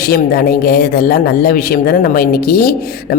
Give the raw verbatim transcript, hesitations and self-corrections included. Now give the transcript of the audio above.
விஷயம் தானேங்க. இதெல்லாம் நல்ல விஷயம் தானே. நம்ம இன்றைக்கி நம்ம.